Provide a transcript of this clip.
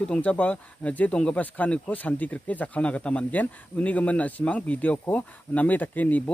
Dongjaba, je donggipa skaniko sandigrike jakkalna gita man·gen. Uni gimin na·simang video-ko name dake nibo.